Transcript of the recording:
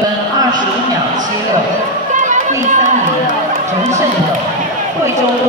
25秒76。第三名陈胜友，贵州。